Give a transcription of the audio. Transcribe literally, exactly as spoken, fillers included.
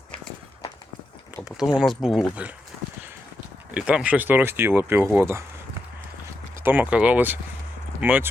А потім у нас був Опель. І там щось торохтіло півгода. Потім оказалось, ми.